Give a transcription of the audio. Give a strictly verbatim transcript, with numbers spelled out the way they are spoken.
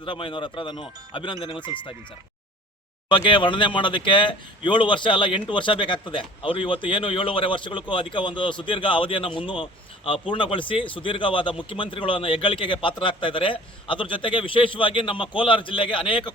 ಸಿದ್ದರಾಮಯ್ಯನವರ ಹತ್ರ ನಾನು ಅಭಿನಂದನೆಗಳು ಸಲ್ಲಿಸ್ತಾ ಇದ್ದೀನಿ ಸರ್. ಬಗ್ಗೆ ವರ್ಣನೆ ಮಾಡೋದಕ್ಕೆ ಏಳು ವರ್ಷ ಅಲ್ಲ, ಎಂಟು ವರ್ಷ ಬೇಕಾಗ್ತದೆ. ಅವರು ಇವತ್ತು ಏನು ಏಳುವರೆ ವರ್ಷಗಳಿಗೂ ಅಧಿಕ ಒಂದು ಸುದೀರ್ಘ ಅವಧಿಯನ್ನು ಮುನ್ನು ಆ, ಪೂರ್ಣಗೊಳಿಸಿ ಸುದೀರ್ಘವಾದ ಮುಖ್ಯಮಂತ್ರಿಗಳು ಅನ್ನೋ ಹೆಗ್ಗಳಿಕೆಗೆ ಪಾತ್ರರಾಗ್ತಾ ಇದ್ದಾರೆ. ಅದ್ರ ಜೊತೆಗೆ ವಿಶೇಷವಾಗಿ ನಮ್ಮ ಕೋಲಾರ ಜಿಲ್ಲೆಗೆ ಅನೇಕ.